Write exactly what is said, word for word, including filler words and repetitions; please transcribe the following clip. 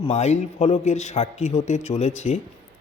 Mile ফলকের সাক্ষী হতে চলেছে।